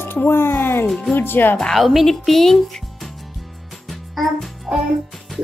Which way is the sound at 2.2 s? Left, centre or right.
Centre.